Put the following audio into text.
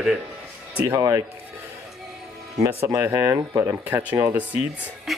See how I mess up my hand, but I'm catching all the seeds?